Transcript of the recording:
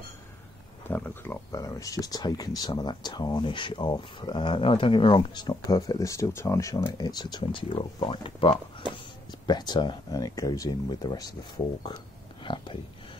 That looks a lot better. It's just taken some of that tarnish off. No, don't get me wrong, it's not perfect. There's still tarnish on it. It's a 20-year-old bike, but it's better and it goes in with the rest of the fork. Happy.